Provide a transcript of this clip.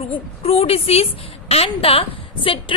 Screw disease and the citrus.